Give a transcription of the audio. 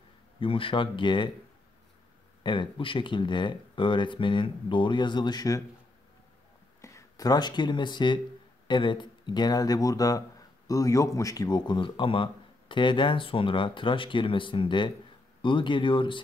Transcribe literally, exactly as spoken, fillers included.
Yumuşak G. Evet, bu şekilde öğretmenin doğru yazılışı. Tıraş kelimesi, evet, genelde burada I yokmuş gibi okunur ama T'den sonra tıraş kelimesinde I geliyor.